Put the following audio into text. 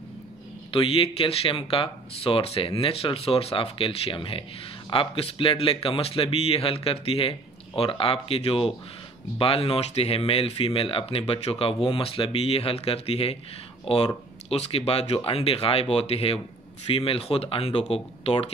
तो ये कैल्शियम का सोर्स है, natural source of calcium है। आपके स्प्लिट लेग का मसला भी ये हल करती है और आपके जो बाल नोचते हैं मेल फीमेल अपने बच्चों का, वो मसला भी ये हल करती है। और उसके बाद जो अंडे गायब होते हैं, फीमेल ख़ुद अंडों को तोड़ के।